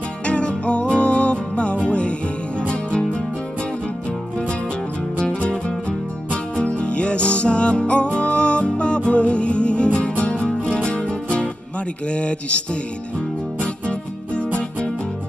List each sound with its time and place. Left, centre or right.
0.3 s music: left
5.2 s music: left
12.1 s speech: left
13.6 s music: left